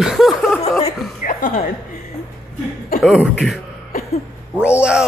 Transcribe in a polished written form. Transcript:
Oh my God. Oh, roll out.